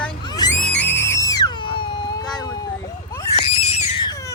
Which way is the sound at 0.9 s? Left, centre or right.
Centre.